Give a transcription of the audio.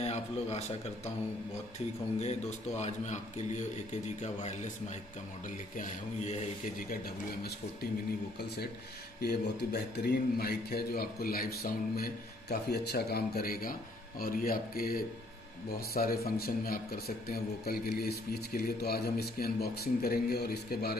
आप लोग? आशा करता हूँ बहुत ठीक होंगे। दोस्तों, आज मैं आपके लिए AKG का वायरलेस माइक का मॉडल लेके आया हूँ। ये है AKG का WMS 40 mini vocal set. ये बहुत ही बेहतरीन माइक है जो आपको लाइव साउंड में काफ़ी अच्छा काम करेगा और ये आपके बहुत सारे फंक्शन में आप कर सकते हैं, वोकल के लिए, स्पीच के लिए। तो आज हम इसकी अनबॉक्सिंग करेंगे और इसके बारे